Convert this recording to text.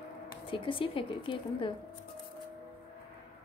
Thì cứ ship theo kiểu kia cũng được.